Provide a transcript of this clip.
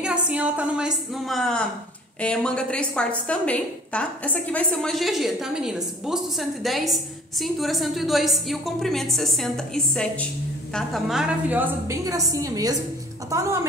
Gracinha, ela tá numa manga 3/4 também, tá? Essa aqui vai ser uma GG, tá, meninas? Busto 110, cintura 102 e o comprimento 67, tá? Tá maravilhosa, bem gracinha mesmo. Ela tá numa